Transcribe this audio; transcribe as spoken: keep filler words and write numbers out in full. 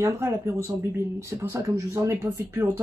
Viendra l'apéro sans bibine. C'est pour ça, comme je vous en ai pas fait depuis longtemps.